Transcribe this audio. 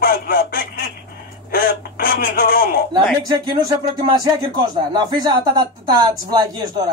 Πας να παίξεις, παίρνεις δρόμο. Να μην ξεκινούσε προετοιμασία, κύριε Κώστα. Να αφήσει αυτά τις βλακίες τώρα.